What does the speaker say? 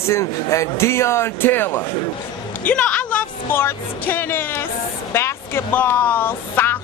And Dion Taylor. You know, I love sports, tennis, basketball, soccer.